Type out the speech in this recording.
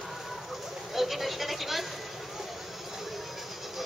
お受け取りいただきます。